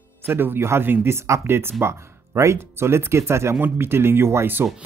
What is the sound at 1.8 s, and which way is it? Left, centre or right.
Speech, right.